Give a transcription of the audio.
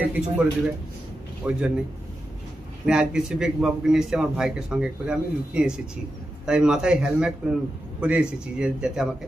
কিছু করে দেবে, ওই জন্যে আজকে সিভিক বাবুকে নিয়ে এসেছি, আমার ভাইকে সঙ্গে করে আমি লুকিয়ে এসেছি। তাই মাথায় হেলমেট করে এসেছি যে যাতে আমাকে।